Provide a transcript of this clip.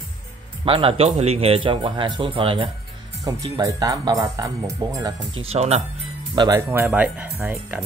Bác nào chốt thì liên hệ cho em qua hai số điện thoại này nhé: 0978 338 14 hay là 0965 77027. Đấy, cảnh.